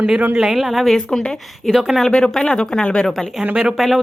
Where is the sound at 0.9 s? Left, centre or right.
Centre.